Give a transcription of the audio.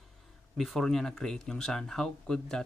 Before niya na-create yung sun, how could that